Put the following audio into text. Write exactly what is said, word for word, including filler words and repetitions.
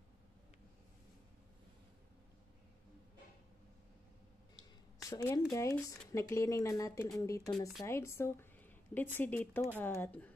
So, ayan guys, nag-cleaning na natin ang dito na side. So, let's see dito at